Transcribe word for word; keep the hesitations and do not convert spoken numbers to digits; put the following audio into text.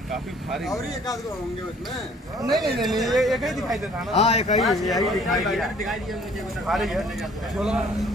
काफी भारी। और ही एक आध होंगे उसमें। नहीं नहीं नहीं, नहीं ये एक ही दिखाई देता ना। हाँ, एक ही यही दिखाई दिया। भारी है।